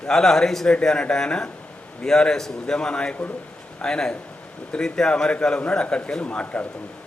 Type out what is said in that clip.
యాల హరీష్ రెడ్డి అనేట ఆయన బీఆర్ఎస్ ఉద్యమ నాయకుడు, ఆయన వృత్తిరీత్యా అమెరికాలో ఉన్నాడు, అక్కడికి వెళ్ళి మాట్లాడుతున్నాడు.